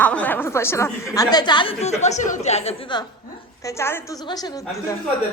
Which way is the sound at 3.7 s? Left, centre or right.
Centre.